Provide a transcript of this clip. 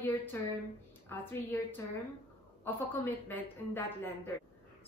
Year term, 3-year term of a commitment in that lender.